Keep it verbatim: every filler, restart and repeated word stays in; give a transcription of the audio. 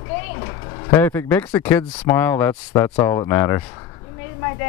Hey, if it makes the kids smile, that's that's all that matters. You made my day.